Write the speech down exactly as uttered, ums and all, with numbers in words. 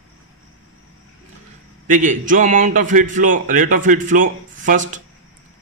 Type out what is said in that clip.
देखिए, जो amount of heat flow, rate of heat flow first।